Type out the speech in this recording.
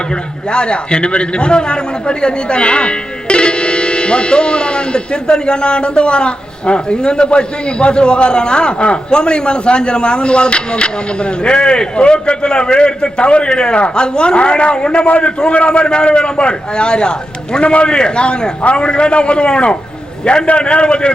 யாரா? என்ன மாதிரி? முதல் நாடு மன பெட்டிக்க நீ தானா? தூங்குறானா? இந்த திருத்தணி கண்ணாண்டு வரான். இங்க இருந்து போய் தூங்கி பஸ்ல உக்காடுறானா? பொம்பளைங்க மேல சாஞ்சிரமா அங்கிருந்து வாழ வந்துறான். ஏய், தூக்கத்துல வேர்த்து தவறு கிடையாது. அது ஓணும். ஆனா உன்ன மாதிரி தூங்குற மாதிரி மேல வேறான் பாரு. யாரா? உன்ன மாதிரி. நானு. அவனுக்கு வேண்டாம் உதவணும். ஏன்டா நேரம்?